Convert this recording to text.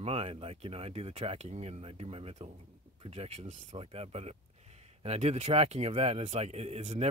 Mind. Like, you know, I do the tracking and I do my mental projections and stuff like that, and I do the tracking of that, and it's like, it's never.